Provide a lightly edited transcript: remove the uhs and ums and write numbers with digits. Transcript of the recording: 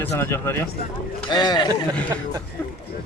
Sanacaklar ya.